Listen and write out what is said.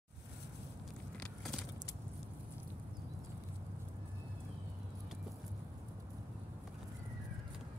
(no speech)